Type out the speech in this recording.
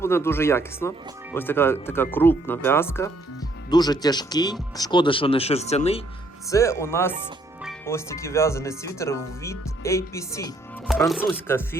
Вона дуже якісно. Ось така крупна в'язка, дуже тяжкий. Шкода, що не шерстяний. Це у нас ось такий в'язаний світер від APC. Французька.